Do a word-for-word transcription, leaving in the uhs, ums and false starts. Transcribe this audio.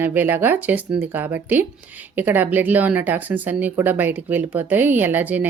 అయ్యేలాగా చేస్తుంది. కాబట్టి ఇక్కడ బ్లడ్లో ఉన్న టాక్సిన్స్ అన్నీ కూడా బయటికి వెళ్ళిపోతాయి. ఎలర్జీ.